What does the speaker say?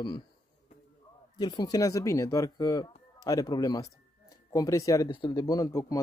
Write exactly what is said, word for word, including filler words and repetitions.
El funcționează bine, doar că are problema asta. Compresia are destul de bună, după cum